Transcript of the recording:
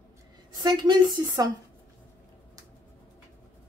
5600.